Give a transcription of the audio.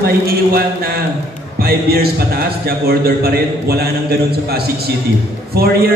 May iwan na 5 years pataas, job order pa rin, wala nang ganun sa Pasig City. 4 years.